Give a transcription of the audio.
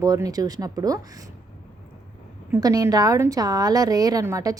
బోర్ని చూసినప్పుడు. ఇంకా నేను రావడం చాలా రేర్ అనమాట.